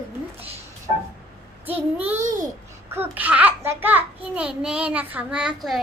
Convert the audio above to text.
จินนี่ครูแคทแล้วก็พี่เนเน่นะคะมากเลย